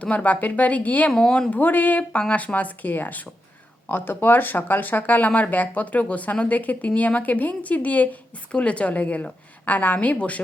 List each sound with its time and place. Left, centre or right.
0.0 s speech: left
1.1 s speech: centre
1.5 s speech: left